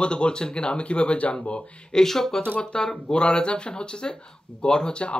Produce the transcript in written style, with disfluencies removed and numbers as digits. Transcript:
মধ্যে বলছেন কিনা আমি কিভাবে জানবো? এইসব কথাবার্তার গোড়ার অ্যাজাম্পশন হচ্ছে যে গড হচ্ছে।